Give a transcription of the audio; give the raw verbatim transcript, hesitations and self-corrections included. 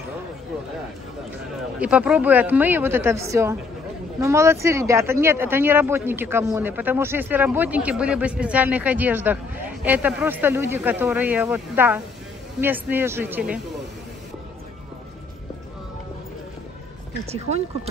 И попробую отмою вот это все. Ну, молодцы ребята. Нет, это не работники коммуны, потому что если работники были бы в специальных одеждах, это просто люди, которые, вот, да, местные жители. Потихоньку.